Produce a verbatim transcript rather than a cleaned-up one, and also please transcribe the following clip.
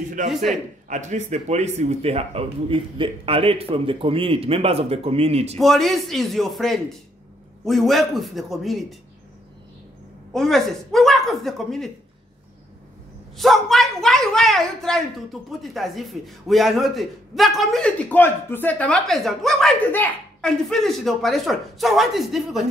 You should have Listen. Said at least the police with the uh, with the alert from the community, members of the community. Police is your friend. We work with the community. Umvesesa? We work with the community. So why why why are you trying to, to put it as if we are not the community called to say tabapeza? We went there and finished the operation. So what is difficult?